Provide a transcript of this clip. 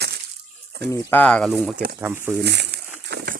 ไม่มีป้ากับลุงมาเก็บทำฟืน